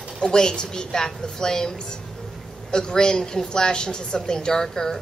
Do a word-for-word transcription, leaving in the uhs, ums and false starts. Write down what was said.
a way to beat back the flames. A grin can flash into something darker.